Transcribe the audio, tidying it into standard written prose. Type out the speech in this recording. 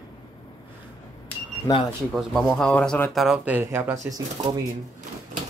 Nada, chicos, vamos ahora a hacer nuestra router G C 5000.